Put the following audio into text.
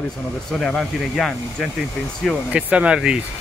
Sono persone avanti negli anni, gente in pensione. Che stanno a rischio.